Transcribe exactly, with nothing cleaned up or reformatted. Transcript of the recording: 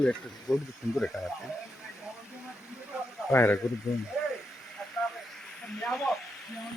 একটা গরু তো সুন্দর একটা হাতি। পায়রা গরু।